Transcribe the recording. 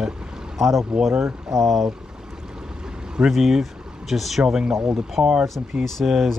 Out of water review, just showing all the parts and pieces.